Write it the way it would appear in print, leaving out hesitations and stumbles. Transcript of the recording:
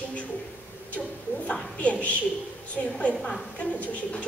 清楚，就无法辨识，所以绘画根本就是一种。